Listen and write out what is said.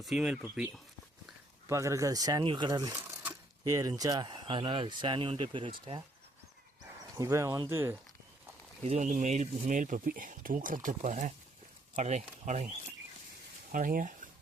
Female puppy பார்க்குறதுக்கு அது சானியூ colour இருந்துச்சா, அதனால் அது சானியூன்ட்டே பேர் வச்சுட்டேன். இவன் வந்து இது வந்து மேல் பப்பி. தூக்கிறத பாரு. அடங்க அடங்க அடங்க.